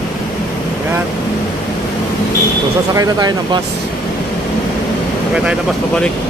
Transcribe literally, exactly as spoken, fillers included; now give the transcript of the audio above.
Yan. So sasakay na tayo ng bus. Sakay tayo ng bus pabalik.